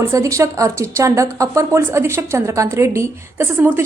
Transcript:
Police अधीक्षक Archit Chandak, upper police अधीक्षक चंद्रकांत रेड्डी तसेच मूर्ती.